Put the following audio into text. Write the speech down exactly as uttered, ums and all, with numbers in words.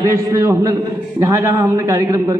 देश में जो हमने जहाँ जहाँ हमने कार्यक्रम कर।